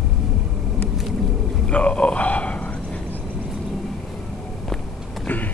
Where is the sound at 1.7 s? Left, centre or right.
Left.